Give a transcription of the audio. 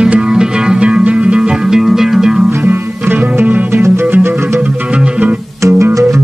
(no speech)